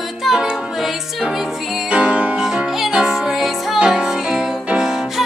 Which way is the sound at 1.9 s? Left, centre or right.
Right.